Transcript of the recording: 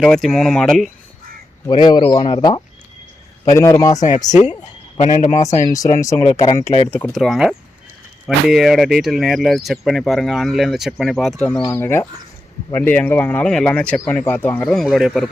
23 model, ஒரே ஒரு owner தான். 11 மாதம் எஃப்சி, 12 மாதம் இன்சூரன்ஸ் உங்களுக்கு கரண்ட்டில் எடுத்து கொடுத்துருவாங்க. வண்டியோட டீட்டெயில் நேரில் செக் பண்ணி பாருங்கள். ஆன்லைனில் செக் பண்ணி பார்த்துட்டு வந்து வாங்குங்க. வண்டி எங்கே வாங்கினாலும் எல்லாமே செக் பண்ணி பார்த்து வாங்குறது உங்களுடைய பொறுப்பு.